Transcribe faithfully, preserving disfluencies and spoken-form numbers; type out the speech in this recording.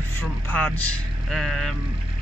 Front pads, um,